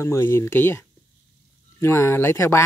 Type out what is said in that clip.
Hơn 10.000 ký à. Nhưng mà lấy theo ba.